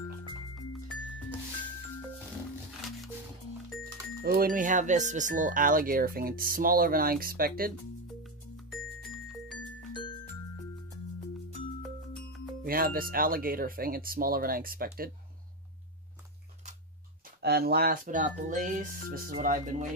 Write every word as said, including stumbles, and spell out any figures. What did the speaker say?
Oh, and we have this, this little alligator thing. It's smaller than I expected. We have this alligator thing. It's smaller than I expected. And last but not the least, this is what I've been waiting